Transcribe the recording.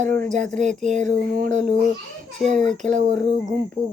ಜಾತ್ರೆಯ ತೇರು ನೋಡಲು ಸೇರಿದ ಕೆಲವರು ಗುಂಪು.